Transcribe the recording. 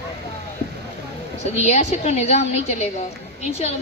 Sir जी, ऐसे तो निज़ाम नहीं चलेगा। इंशाअल्लाह।